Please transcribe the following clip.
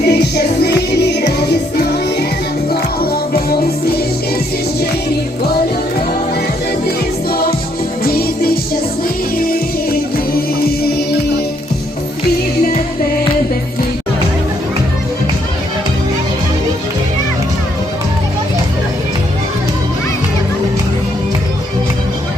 Щасливі, радісно є навколо, бо усмішки всі щирі, кольорове дитинство, діти щасливі. Світ для тебе, світ.